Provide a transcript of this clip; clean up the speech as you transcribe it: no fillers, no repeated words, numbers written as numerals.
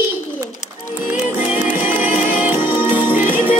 Квіти.